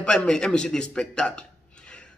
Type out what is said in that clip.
Pas un monsieur de spectacle.